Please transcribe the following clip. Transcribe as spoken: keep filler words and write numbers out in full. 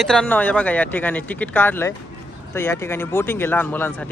मित्रांनो, हे बघा, या ठिकाणी तिकीट काढलंय, तर या ठिकाणी बोटिंग आहे लहान मुलांसाठी.